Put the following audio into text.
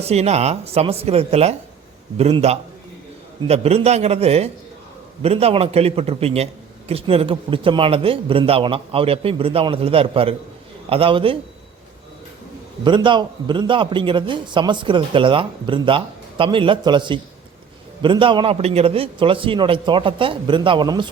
துளசினா சமஸ்கிருதத்தில் பிருந்தா. இந்த பிருந்தாங்கிறது பிருந்தாவனம் கேள்விப்பட்டிருப்பீங்க. கிருஷ்ணருக்கு பிடிச்சமானது பிருந்தாவனம். அவர் எப்பயும் பிருந்தாவனத்தில் தான் இருப்பார். அதாவது பிருந்தா அப்படிங்கிறது சமஸ்கிருதத்தில் தான் பிருந்தா, தமிழில் துளசி. பிருந்தாவனம் அப்படிங்கிறது துளசியினுடைய தோட்டத்தை பிருந்தாவனம்னு.